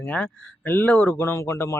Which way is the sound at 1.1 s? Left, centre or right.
Left.